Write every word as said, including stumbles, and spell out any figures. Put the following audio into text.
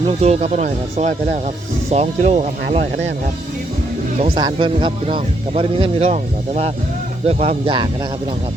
ลุงตู่กับป้าหน่อยครับซอยไปแล้วครับสองกิโลครับหาร้อยคะแนนครับ สงสารเพิ่นครับพี่น้องกับว่าได้มีเงินมีทองแต่ว่าด้วยความอยากนะครับพี่น้องครับ